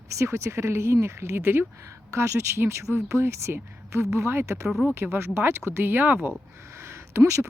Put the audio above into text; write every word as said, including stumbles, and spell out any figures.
Всіх оцих релігійних лідерів, кажучи їм, що ви вбивці, ви вбиваєте пророків, ваш батько диявол. Тому що